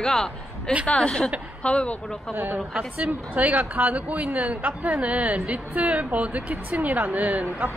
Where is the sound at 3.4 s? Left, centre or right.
Right.